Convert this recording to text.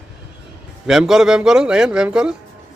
ব্যায়াম করো, ব্যায়াম করো রায়ান, ব্যায়াম করো।